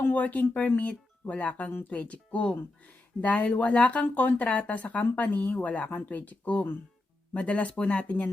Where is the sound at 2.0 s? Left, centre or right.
Left.